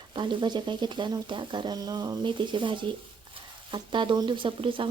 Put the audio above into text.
पालेभाज्या काही घेतल्या नव्हत्या, कारण मेथीची भाजी आत्ता 2 दिवसापूर्वीच.